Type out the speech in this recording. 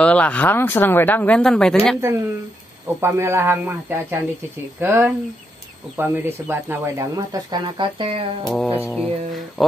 Lahang sareng wedang benten panginten nya. Benten. Upami lahang mah teu acan dicicikeun, upami disebatna wedang mah tos kana katel, tos kieu. Oh.